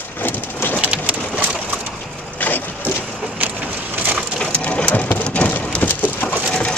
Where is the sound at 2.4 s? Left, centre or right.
Left.